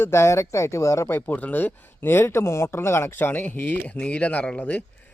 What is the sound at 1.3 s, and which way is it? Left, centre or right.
Speech, left.